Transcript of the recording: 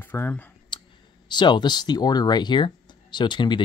Confirm. So this is the order right here. So it's going to be the